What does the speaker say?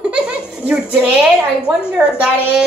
You did? I wonder if that is.